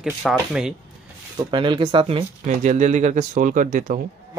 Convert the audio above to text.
के साथ में ही। तो पैनल के साथ में मैं जल्दी जल्दी करके सोल्व कर देता हूँ।